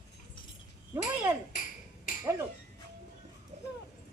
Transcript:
నువ్వు వెళ్ళు వెళ్ళు.